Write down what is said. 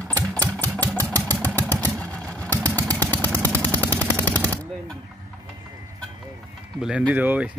بلیندی تے ہووے۔